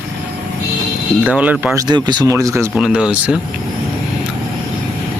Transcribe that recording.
দেওয়ালের পাশ দিয়েও কিছু মরিচ গাছ বুনে দেওয়া হয়েছে।